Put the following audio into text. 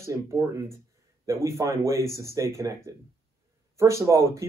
Important that we find ways to stay connected. First of all, with people.